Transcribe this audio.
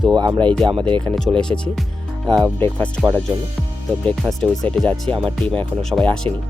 তো আমরা এই যে আমাদের এখানে চলে এসেছি ব্রেকফাস্ট করার জন্য। তো ব্রেকফাস্টে ওই সাইডে যাচ্ছি, আমার টিম এখনও সবাই আসেনি।